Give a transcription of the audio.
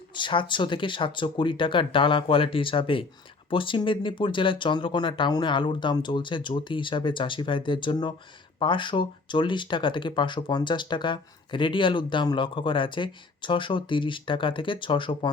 700 থেকে 720 টাকা ডালা কোয়ালিটি হিসাবে। পশ্চিম মেদিনীপুর জেলার চন্দ্রকোনা টাউনে আলুর দাম চলছে জ্যোতি হিসাবে চাষি ভাইদের জন্য 540 টাকা থেকে 550 টাকা। রেডি আলুর দাম লক্ষ্য করা আছে 630 টাকা থেকে 650।